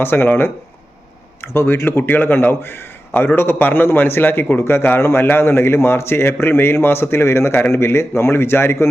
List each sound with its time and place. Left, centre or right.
0.0 s a man's voice: left